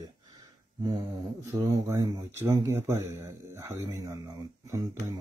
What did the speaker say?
もうその他にも一番やっぱり励みになるのは本当に。